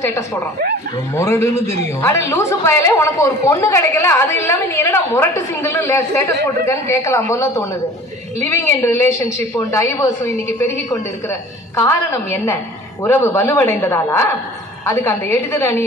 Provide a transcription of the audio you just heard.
Status போடுறான். முரடுன்னு தெரியும். அட லூசு பயலே, உனக்கு ஒரு பொண்ணு கிடைக்கல, அது இல்லாம நீ என்னடா முரட்டு சிங்கிள்னு ஸ்டேட்டஸ் போட்டிருக்கேன்னு கேட்கலாம் போல தோணுது. லிவிங் இன் ரிலேஷன்ஷிப்பும் டைவர்ஸும் இன்னைக்கு பெருகி கொண்டு இருக்கிற காரணம் என்ன? உறவு வலுவடைந்ததாலா? அதுக்கு அந்த எடிட்டர் அணி.